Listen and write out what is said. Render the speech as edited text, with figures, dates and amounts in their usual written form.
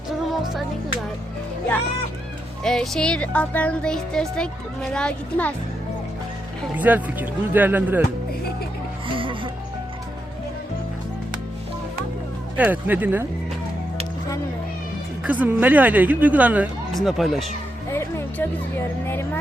Durum olsa ne güzel. Ya şehir adlarını değiştirsek merak gitmez. Güzel fikir. Bunu değerlendirelim. Evet Medine. Efendim? Kızım Meliha ile ilgili duygularını bizimle paylaş. Öğretmenim çok üzülüyorum. Neriman.